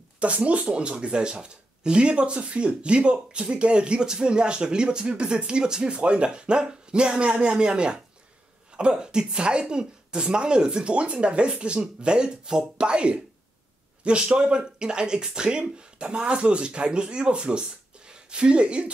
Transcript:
Das Muster unserer Gesellschaft. Lieber zu viel, lieber zu viel Geld, lieber zu viel Nährstoffe, lieber zu viel Besitz, lieber zu viel Freunde. Ne? Mehr, mehr, mehr, mehr, mehr. Aber die Zeiten des Mangels sind für uns in der westlichen Welt vorbei. Wir stolpern in ein Extrem der Maßlosigkeit und des Überfluss. Viele